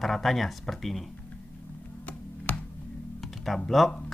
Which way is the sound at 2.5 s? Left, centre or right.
Left.